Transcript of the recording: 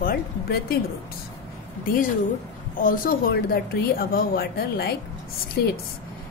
Called breathing roots. These roots also hold the tree above water like stilts.